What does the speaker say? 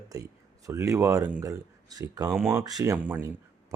சொல்லி வாருங்கள். ஸ்ரீ காமாட்சி அம்மனின்.